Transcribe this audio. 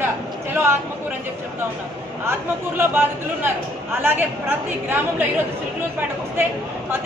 చలో ఆత్మకూరు అని చెప్పి చెప్తా ఉన్నారు. ఆత్మకూరులో బాధితులు ఉన్నారు. అలాగే ప్రతి గ్రామంలో ఈరోజు చిలకలూరుపేటకు వస్తే ప్రతి